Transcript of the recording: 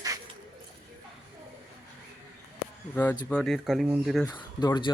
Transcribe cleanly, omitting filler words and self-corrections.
রাজবাড়ির কালী মন্দিরের দরজা।